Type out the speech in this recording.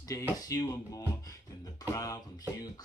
Mistakes, you are more than the problems you.